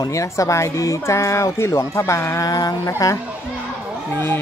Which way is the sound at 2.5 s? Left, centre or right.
Left.